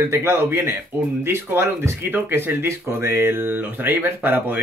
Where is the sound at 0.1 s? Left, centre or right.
Right.